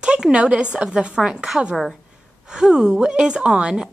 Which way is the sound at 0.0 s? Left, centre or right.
Centre.